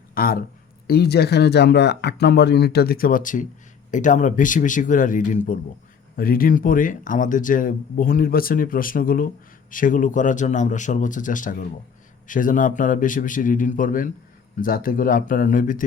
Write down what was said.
আর এই যে এখানে যে আমরা 8 নম্বর ইউনিটটা দেখতে পাচ্ছি, এটা আমরা বেশি বেশি করে রিডিং পড়ব। রিডিং পড়ে আমাদের যে বহু নির্বাচনী প্রশ্নগুলো সেগুলো করার জন্য আমরা সর্বোচ্চ চেষ্টা করব। সেজন্য আপনারা বেশি বেশি রিডিং পড়বেন, যাতে করে আপনারা নৈবিত্তিক।